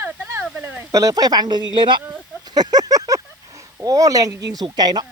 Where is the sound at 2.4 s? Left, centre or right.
Right.